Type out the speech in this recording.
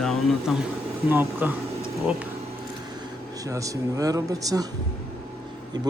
Воно там кнопка. Оп. Зараз він виробиться. І